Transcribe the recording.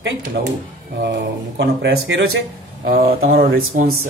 કંઈક નવું મૂકવાનો પ્રયાસ કર્યો છે. તમારો રિસ્પોન્સ.